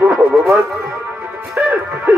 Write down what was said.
ভগবান।